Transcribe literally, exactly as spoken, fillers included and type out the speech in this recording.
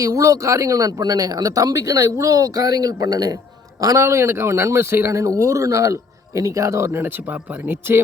இவ்வளோ காரியங்கள் நான் பண்ணனே, அந்த தம்பிக்கு நான் இவ்வளோ காரியங்கள் பண்ணனே, ஆனாலும் எனக்கு அவன் நன்மை செய்கிறானேன்னு ஒரு நாள் என்னைக்காவது அவர் நினச்சி பார்ப்பார். நிச்சயம்.